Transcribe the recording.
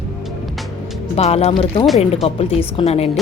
బాలామృతం 2 కప్పులు తీసుకున్నానండి.